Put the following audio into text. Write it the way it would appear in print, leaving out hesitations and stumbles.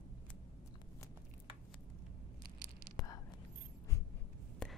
Puffs.